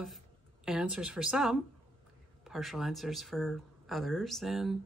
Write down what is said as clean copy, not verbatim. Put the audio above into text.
Answers for some, partial answers for others, and